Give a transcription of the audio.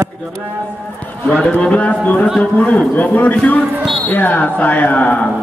13, 2 ada 12, 12, 20, 20 di shoot. Ya sayang.